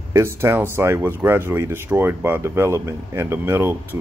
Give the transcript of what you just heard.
Its town site was gradually destroyed by development in the middle to